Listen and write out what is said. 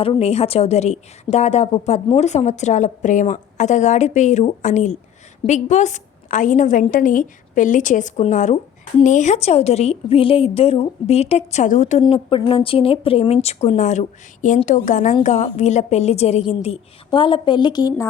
నేహా చౌదరి. దాదాపు 13 సంవత్సరాల ప్రేమ. అతగాడి పేరు అనిల్. బిగ్ బాస్ అయిన వెంటనే పెళ్లి చేసుకున్నారు. నేహా చౌదరి వీళ్ళ ఇద్దరు బీటెక్ చదువుతున్నప్పటి నుంచినే ప్రేమించుకున్నారు. ఎంతో ఘనంగా వీళ్ళ పెళ్లి జరిగింది. వాళ్ళ పెళ్ళికి.